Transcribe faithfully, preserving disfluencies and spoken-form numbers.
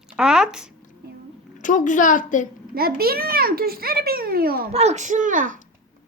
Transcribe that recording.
At. Çok güzel attın. Ya bilmiyorum, tuşları bilmiyorum. Bak şuna.